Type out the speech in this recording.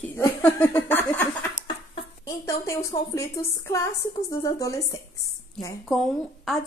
Então tem os conflitos clássicos dos adolescentes, né? Com a